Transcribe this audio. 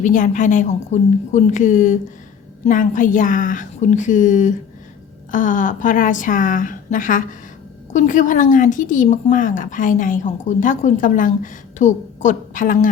วิญญาณภายในของคุณ คุณคือ นางพญา คุณคือ พระราชานะคะ คุณคือพลังงานที่ดีมากๆอ่ะภายในของคุณ ถ้าคุณกำลังถูกกดพลังงาน